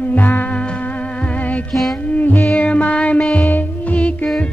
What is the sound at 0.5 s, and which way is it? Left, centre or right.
Music, left.